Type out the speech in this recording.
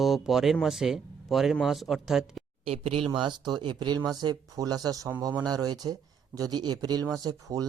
তো পরের মাস অর্থাৎ এপ্রিল মাস, তো এপ্রিল মাসে ফুল আসার সম্ভাবনা রয়েছে। যদি এপ্রিল মাসে ফুল